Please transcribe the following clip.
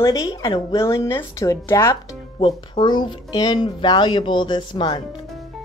And a willingness to adapt will prove invaluable this month.